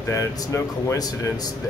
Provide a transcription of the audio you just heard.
That it's no coincidence.